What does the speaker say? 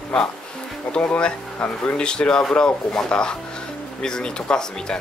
まあもともとね、分離してる油をこうまた水に溶かすみたい。